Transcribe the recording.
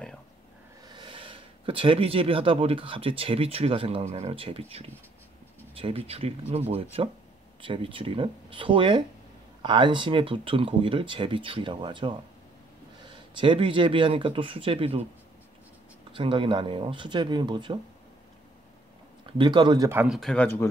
그 제비제비 하다 보니까 갑자기 제비추리가 생각나네요. 제비추리. 제비추리는 뭐였죠? 제비추리는 소의 안심에 붙은 고기를 제비추리라고 하죠. 제비제비 하니까 또 수제비도 생각이 나네요. 수제비는 뭐죠? 밀가루 이제 반죽해가지고.